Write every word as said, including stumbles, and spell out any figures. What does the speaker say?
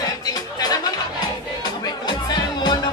Thing. Tell them I'm.